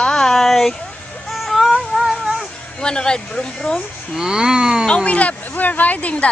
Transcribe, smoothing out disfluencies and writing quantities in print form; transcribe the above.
Hi. You wanna ride broom broom? Mm. Oh, we're riding that.